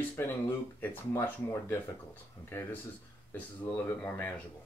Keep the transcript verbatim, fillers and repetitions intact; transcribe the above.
Spinning loop, it's much more difficult. Okay, this is this is a little bit more manageable.